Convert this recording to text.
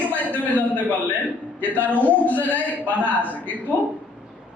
মাধ্যমে জানতে পারলেন যে তার অমুক জায়গায় বাধা আছে, কিন্তু।